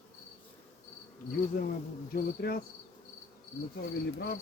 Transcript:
Юзаємо бджолотряс. Для цього він і брався.